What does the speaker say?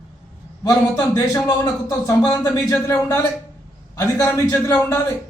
వాళ్ళు మొత్తం దేశంలో ఉన్న కొత్త సంపద అంతా మీ చేతిలో ఉండాలి, అధికారం మీ చేతిలో ఉండాలి.